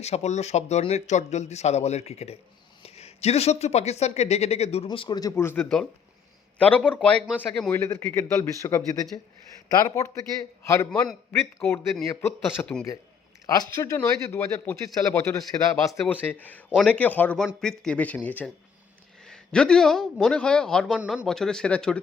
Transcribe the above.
সাফল্য সব ধরনের চটজলদি সাদা বলের ক্রিকেটে। চিরশত্রু পাকিস্তানকে ডেকে ডেকে দুর্মুষ করেছে পুরুষদের দল। তার উপর কয়েক মাস আগে মহিলাদের ক্রিকেট দল বিশ্বকাপ জিতেছে। তারপর থেকে হরমনপ্রীত কৌরদের নিয়ে প্রত্যাশা তুঙ্গে। আশ্চর্য নয় যে 2025 সালে বছরের সেরা বাঁচতে বসে অনেকে হরমনপ্রীতকে বেছে নিয়েছেন। যদিও মনে হয় হরমন নন বছরের সেরা চরিত্র।